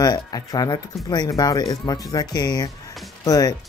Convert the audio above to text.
But I try not to complain about it as much as I can. But